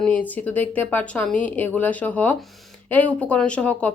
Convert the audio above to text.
নিয়েছি। তো দেখতে পাচ্ছ আমি এগুলা সহ এই উপকরণ সহ।